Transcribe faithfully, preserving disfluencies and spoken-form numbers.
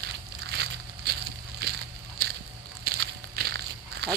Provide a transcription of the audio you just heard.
Ở